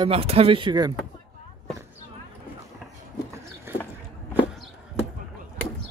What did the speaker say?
Macht Michigan.